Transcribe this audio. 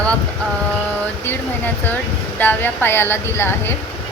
1.5 महिन्याचं डाव्या पायाला दिलं आहे.